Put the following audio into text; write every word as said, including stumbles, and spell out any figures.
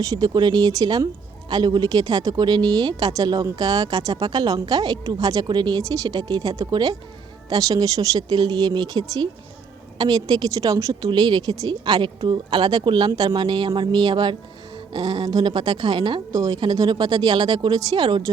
সিদ্ধ করে নিয়েছিলাম। আলুগুলিকে থেতো করে নিয়ে কাঁচা লঙ্কা, কাঁচা পাকা লঙ্কা একটু ভাজা করে নিয়েছি, সেটাকেই থেতো করে তার সঙ্গে সর্ষের তেল দিয়ে মেখেছি। আমি এর থেকে কিছুটা অংশ তুলেই রেখেছি, আর একটু আলাদা করলাম, তার মানে আমার মেয়ে আবার ধনে পাতা খায় না, তো এখানে ধনে পাতা দিয়ে আলাদা করেছি। আর ওর জন্য।